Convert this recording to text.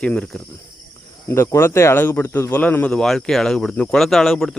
இருக்கிறது. இந்த குளத்தை அழகுபடுத்துவது போல் நமது வாழ்க்கையை அழகுபடுத்தும். குளத்தை அழகுபடுத்தினா.